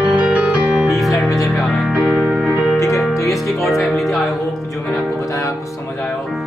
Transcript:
E flat major पे आ गए, ठीक है। तो ये इसकी कॉर्ड फैमिली थी। I hope जो मैंने आपको बताया आपको समझ आया हो।